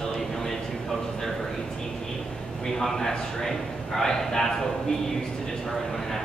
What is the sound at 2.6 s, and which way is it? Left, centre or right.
A man's voice, centre.